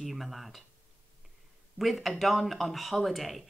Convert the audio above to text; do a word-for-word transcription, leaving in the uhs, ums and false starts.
Humour lad. With a Don on holiday.